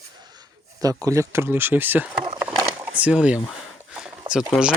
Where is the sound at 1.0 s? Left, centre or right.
Right.